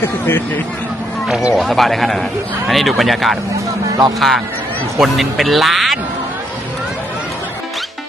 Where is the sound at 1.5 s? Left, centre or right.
Centre.